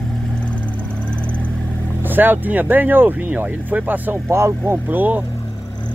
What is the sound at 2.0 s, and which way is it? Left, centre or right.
Speech, right.